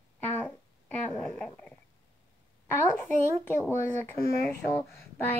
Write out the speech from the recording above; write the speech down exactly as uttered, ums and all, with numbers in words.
I don't, I don't remember. I don't think it was a commercial by.